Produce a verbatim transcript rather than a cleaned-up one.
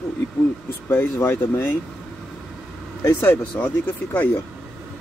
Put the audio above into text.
E pros pés vai também. É isso aí, pessoal. A dica fica aí, ó.